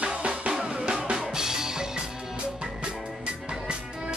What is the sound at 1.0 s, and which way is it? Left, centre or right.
Drum kit, centre.